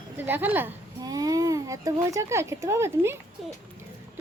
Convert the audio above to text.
দেখালা? হ্যাঁ, এত বড় চাকা খেতে পারবে তুমি?